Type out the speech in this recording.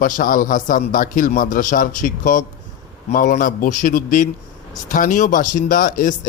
পাশা আল হাসান দাখিল মাদ্রাসার শিক্ষক মাওলানা বশির উদ্দিন, স্থানীয় বাসিন্দা এস.